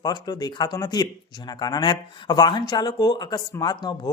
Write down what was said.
સ્પષ્ટ દેખાતો નથી, જેના કારણે વાહન ચાલકો અકસ્માતનો ભોગ.